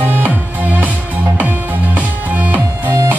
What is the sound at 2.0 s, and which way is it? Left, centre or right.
Music, right.